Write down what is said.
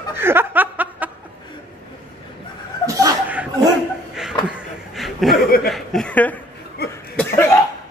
예.